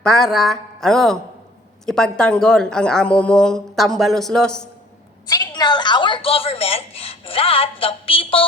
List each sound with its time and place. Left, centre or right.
0.0 s a woman's voice: centre
5.3 s a woman's voice: centre